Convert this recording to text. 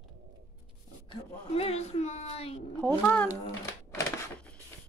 Oh, come on. Where's mine? Hold on.